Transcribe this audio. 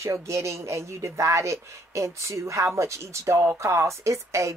You're getting and you divide it into how much each doll costs. It's a